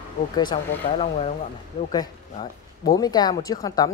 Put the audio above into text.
Ok, xong có cái long người long ngậm này. Ok. Đấy. 40k một chiếc khăn tắm.